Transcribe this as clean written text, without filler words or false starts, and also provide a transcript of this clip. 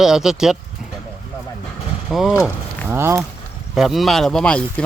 เอาแต่ 7 แต่บอกมาวัน โอ้ เอา 8 มันมาแล้วบ่มาอีกพี่